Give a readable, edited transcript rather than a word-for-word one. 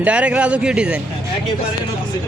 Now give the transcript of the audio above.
Direct রাজকীয় design. একেবারে নতুন।